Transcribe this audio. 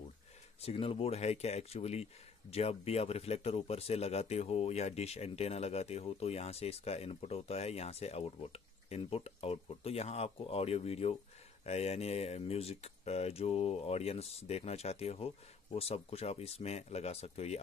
Signal board है क्या actually, जब भी आप रिफ्लेक्टर ऊपर से लगाते हो या डिश एंटेना लगाते हो तो यहाँ से इसका इनपुट होता है, यहाँ से output, input output. तो यहाँ आपको ऑडियो वीडियो यानी म्यूज़िक जो ऑडियंस देखना चाहते हो वो सब कुछ आप इसमें लगा सकते हो। ये।